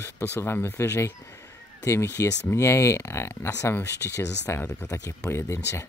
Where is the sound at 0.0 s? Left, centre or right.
Left.